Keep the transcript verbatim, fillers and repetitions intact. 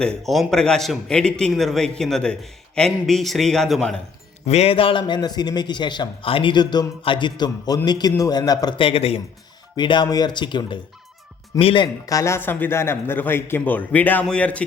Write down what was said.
ഓം പ്രകാശും editing നിർവഹിക്കുന്നത് N B ശ്രീകാന്തുമാണ്. വേതാളം എന്ന സിനിമയ്ക്ക് ശേഷം അനിരുദ്ധും അജിത്തും ഒന്നിക്കുന്നു എന്ന പ്രത്യേകതയും വിടാമുയർച്ചയ്ക്കുണ്ട്. മിലൻ കലാസംവിധാനം നിർവഹിക്കുമ്പോൾ വിടാമുയർച്ചി.